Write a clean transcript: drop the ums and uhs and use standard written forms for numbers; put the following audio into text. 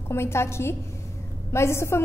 Comentar aqui. Mas isso foi